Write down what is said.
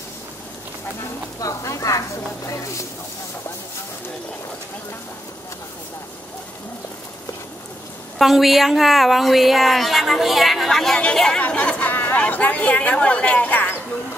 วังเวียงค่ะ วังเวียง วังเวียงวังเวียง วังเวียงทั้งหมดเลยค่ะ